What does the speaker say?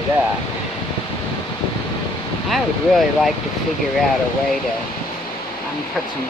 Up. I would really like to figure out a way to put some